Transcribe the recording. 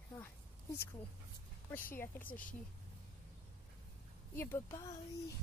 He's cool. Or she, I think it's a she. Yeah, bye-bye.